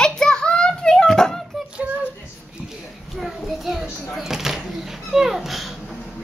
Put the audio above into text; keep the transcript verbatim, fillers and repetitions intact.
It's a Hot Wheels. Yeah.